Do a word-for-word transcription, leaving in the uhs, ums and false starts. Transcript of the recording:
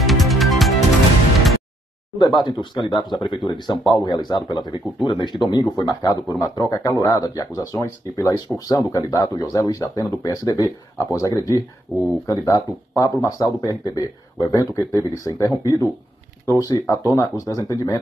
Um debate entre os candidatos à Prefeitura de São Paulo, realizado pela T V Cultura neste domingo, foi marcado por uma troca acalorada de acusações e pela expulsão do candidato José Luiz Datena, do P S D B, após agredir o candidato Pablo Marçal, do P R T B. O evento, que teve de ser interrompido, trouxe à tona os desentendimentos.